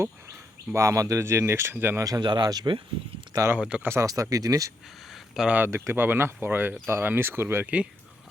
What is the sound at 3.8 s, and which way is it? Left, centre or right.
Speech, right.